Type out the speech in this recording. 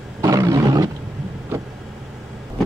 (no speech)